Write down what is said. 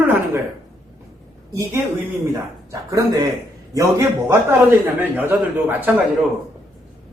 하는 거예요. 이게 의미입니다. 자, 그런데 여기에 뭐가 따라져 있냐면 여자들도 마찬가지로.